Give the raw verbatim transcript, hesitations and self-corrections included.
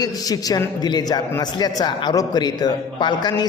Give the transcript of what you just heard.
शिक्षण दिले जात नसल्याचा आरोप करीत पालकांनी.